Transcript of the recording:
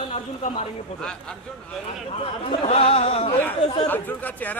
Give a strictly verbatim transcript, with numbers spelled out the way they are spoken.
अर्जुन का मारेंगे फोटो। अर्जुन अर्जुन का चेहरा।